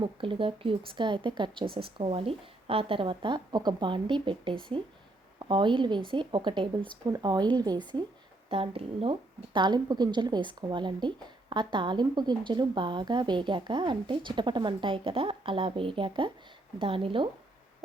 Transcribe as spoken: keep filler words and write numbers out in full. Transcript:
ముక్కలుగా క్యూబ్స్గా అయితే కట్ చేసేసుకోవాలి. ఆ తర్వాత ఒక బాండీ పెట్టేసి ఆయిల్ వేసి, ఒక table spoon oil వేసి దాంట్లో తాలింపు గింజలు వేసుకోవాలండి. ఆ తాలింపు గింజలు బాగా వేగాక, అంటే చిటపటమంటాయి కదా, అలా వేగాక దానిలో.